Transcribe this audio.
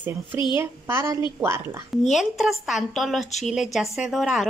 Se enfríe para licuarla. Mientras tanto, los chiles ya se doraron.